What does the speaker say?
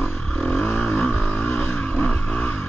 (no speech)